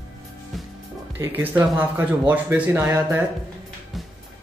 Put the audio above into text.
ठीक इस तरफ आपका जो वॉश बेसिन आ जाता है।